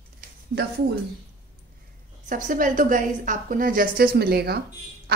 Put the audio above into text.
The fool. सबसे पहले तो गाइज आपको ना जस्टिस मिलेगा।